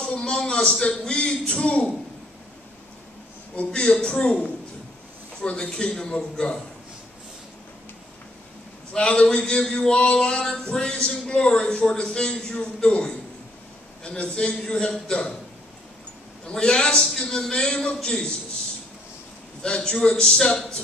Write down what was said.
Among us that we too will be approved for the kingdom of God. Father, we give you all honor, praise, and glory for the things you're doing and the things you have done. And we ask in the name of Jesus that you accept.